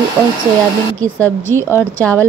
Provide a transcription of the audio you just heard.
और सोयाबीन की सब्जी और चावल।